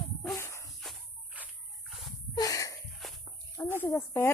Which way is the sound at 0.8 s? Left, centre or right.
Centre.